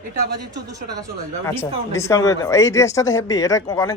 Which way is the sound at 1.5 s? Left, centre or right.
Centre.